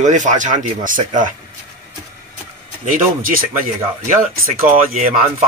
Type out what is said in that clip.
嗰啲快餐店啊食啊，你都唔知食乜嘢㗎。而家食個夜晚飯。